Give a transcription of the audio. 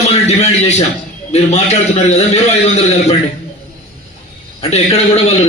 మనం డిమాండ్ చేశాం, మీరు మాట్లాడుతున్నారు కదా, మీరు 500 కలపండి అంటే ఎక్కడ కూడా వాళ్ళు.